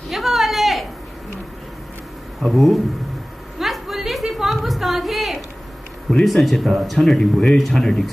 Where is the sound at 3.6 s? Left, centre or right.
Centre.